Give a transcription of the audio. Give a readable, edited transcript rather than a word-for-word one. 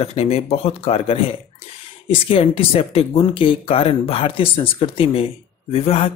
रखने में बहुत कारगर है। इसके एंटीसेप्टिक गुण के कारण भारतीय संस्कृति में विवाह।